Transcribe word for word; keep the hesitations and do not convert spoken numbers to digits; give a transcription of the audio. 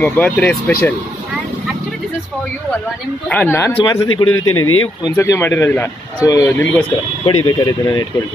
Birthday special. Actually this is for you ಅಲ್ವಾ ನಿಮ್ಗೂ? ಹಾಂ, ನಾನು ಸುಮಾರು ಸತಿ ಕುಡಿದಿರ್ತೀನಿ, ನೀವು ಒಂದ್ಸತಿ ಮಾಡಿರೋದಿಲ್ಲ. ಸೊ ನಿಮಗೋಸ್ಕರ ಕೊಡಿ, ಬೇಕಾದ್ರೆ ಇದನ್ನ ನಾನು ಇಟ್ಕೊಳ್ತೀನಿ.